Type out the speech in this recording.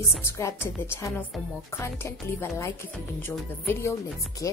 Subscribe to the channel for more content. Leave a like if you enjoyed the video. Let's get